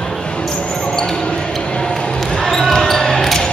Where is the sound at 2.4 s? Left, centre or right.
Centre.